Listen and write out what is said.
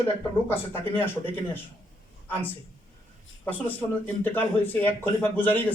একটা লোক আছে, তাকে নিয়ে আসো, ডেকে নিয়ে আসো। আনছে। রাসূল ইসলামের ইন্তেকাল হয়েছে, এক খলিফা গুজারি গেছে।